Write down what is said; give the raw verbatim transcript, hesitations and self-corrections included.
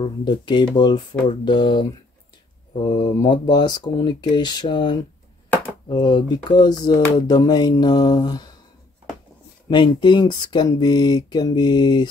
The cable for the uh, Modbus communication, uh, because uh, the main uh, main things can be can be.